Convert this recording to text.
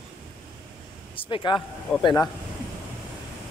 Speak ah, open ah.